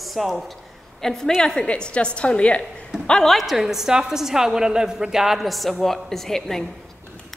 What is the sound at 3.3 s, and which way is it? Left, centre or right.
A woman's voice, centre.